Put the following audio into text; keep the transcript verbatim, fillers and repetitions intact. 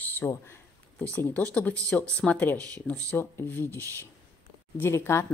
Все. То есть я не то чтобы все смотрящий, но все видящий. Деликатно.